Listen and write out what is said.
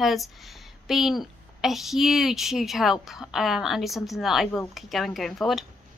Has been a huge, huge help, and is something that I will keep going forward.